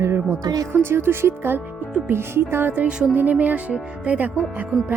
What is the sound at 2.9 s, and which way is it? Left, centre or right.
Speech, right.